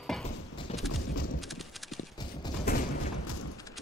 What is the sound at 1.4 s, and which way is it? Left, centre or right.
Clip-clop, centre.